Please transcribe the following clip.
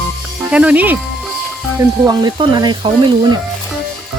แค่ดูนี่ เป็นพวงเลยต้นอะไรเขาไม่รู้เนี่ย